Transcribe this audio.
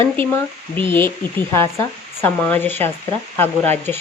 ಅಂತಿಮ BA ಇತಿಹಾಸ, ಸಮಾಜಶಾಸ್ತ್ರ ಹಾಗೂ ರಾಜ್ಯ.